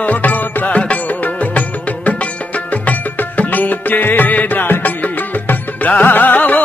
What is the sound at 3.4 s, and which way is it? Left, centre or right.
Music, left.